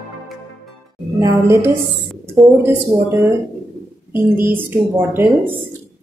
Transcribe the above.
Now let us pour this water in these two bottles.